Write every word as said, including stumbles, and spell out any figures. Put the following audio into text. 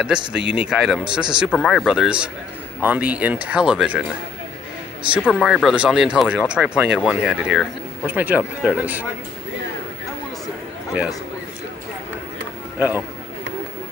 Add this to the unique items. This is Super Mario Brothers on the Intellivision. Super Mario Brothers on the Intellivision. I'll try playing it one-handed here. Where's my jump? There it is. Yeah. Uh-oh.